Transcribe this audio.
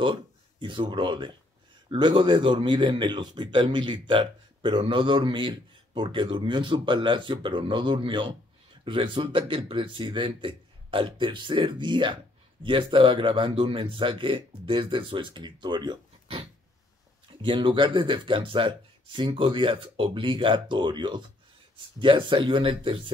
Y su brother. Luego de dormir en el hospital militar, pero no dormir, porque durmió en su palacio, pero no durmió, resulta que el presidente al tercer día ya estaba grabando un mensaje desde su escritorio. Y en lugar de descansar 5 días obligatorios, ya salió en el tercer